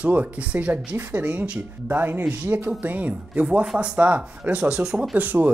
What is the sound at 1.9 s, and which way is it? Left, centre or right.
Speech, right.